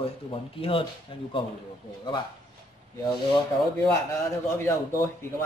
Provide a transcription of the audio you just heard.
Tư vấn kỹ hơn theo nhu cầu của các bạn. Thì cảm ơn các bạn đã theo dõi video của tôi. Thì các bạn.